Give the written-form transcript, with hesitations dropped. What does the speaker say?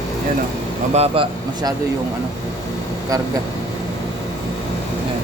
Yan o, mababa masyado yung ano, karga. Ayan.